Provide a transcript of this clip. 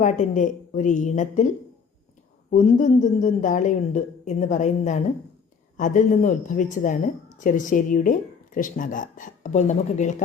പാട്ടിന്റെ ഒരു ഈണത്തിൽ ഉന്തും തുന്തും താളയുണ്ട് എന്ന് പറയുന്നതാണ്. അതിൽ നിന്ന് ഉത്ഭവിച്ചതാണ് ചെറുശ്ശേരിയുടെ കൃഷ്ണഗാഥ. അപ്പോൾ നമുക്ക് കേൾക്കാം.